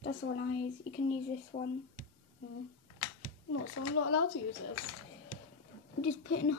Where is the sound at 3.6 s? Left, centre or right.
Left.